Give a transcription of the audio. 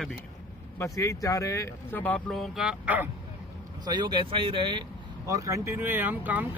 अभी बस यही चाह रहे सब आप लोगों का सहयोग ऐसा ही रहे और कंटिन्यू हम काम।